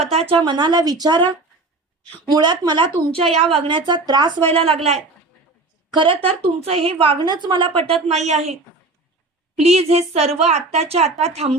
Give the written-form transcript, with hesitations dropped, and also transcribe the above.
स्वतःच्या मनाला विचारा. मुळात मला तुमच्या या वागण्याचा त्रास व्हायला लागलाय. खरं तर तुमचं हे वागणंच मला पटत नाही आहे. प्लीज हे सर्व आत्ताच्या आता थांब.